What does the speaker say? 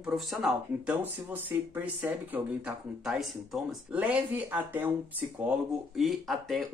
Profissional. Então, se você percebe que alguém está com tais sintomas, leve até um psicólogo e até